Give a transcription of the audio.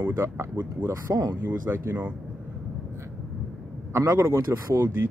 With a phone. He was like, you know, I'm not going to go into the full detail.